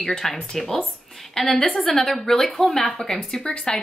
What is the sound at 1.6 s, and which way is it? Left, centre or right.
A woman's voice, centre.